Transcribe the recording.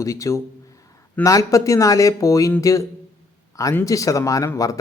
കുതിച്ചു. 44.5% വർധന.